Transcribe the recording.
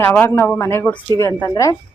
ಯಾವಾಗ ನಾವು ಮನೆ ಗುಡಿಸ್ತೀವಿ ಅಂತಂದರೆ.